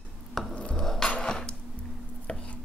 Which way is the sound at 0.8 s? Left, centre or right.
Centre.